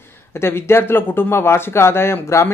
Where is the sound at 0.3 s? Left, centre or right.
Left.